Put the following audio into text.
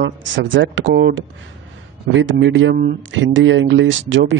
Subject code with medium Hindi या English जो भी।